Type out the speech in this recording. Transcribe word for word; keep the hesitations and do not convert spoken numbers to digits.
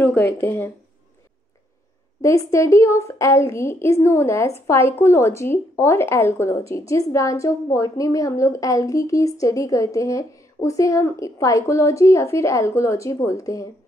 शुरू करते हैं। The study of algae is known as phycology और एल्गोलॉजी। जिस branch of botany में हम लोग एल्गी की स्टडी करते हैं उसे हम फाइकोलॉजी या फिर एल्गोलॉजी बोलते हैं।